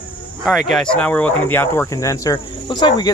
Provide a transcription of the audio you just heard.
Alright guys, so now we're looking at the outdoor condenser. Looks like we get